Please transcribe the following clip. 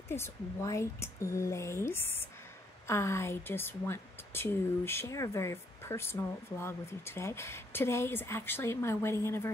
This white lace. I just want to share a very personal vlog with you today. Today is actually my wedding anniversary.